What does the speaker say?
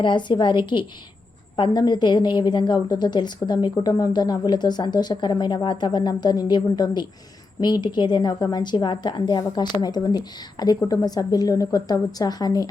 రాశి వారికి 19వ తేదీన ఏ విధంగా ఉంటుందో తెలుసుకుందాం. మీ కుటుంబంతో నవ్వులతో సంతోషకరమైన వాతావరణంతో నిండి ఉంటుంది. మీ ఇంటికి ఏదైనా ఒక మంచి వార్త అందే అవకాశం అయితే ఉంది. అది కుటుంబ సభ్యుల్లోని కొత్త ఉత్సాహాన్ని.